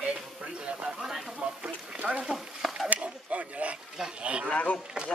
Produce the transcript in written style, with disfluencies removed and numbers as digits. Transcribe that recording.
Ê, prik lah, prik. Ơ, jala. Jala kông.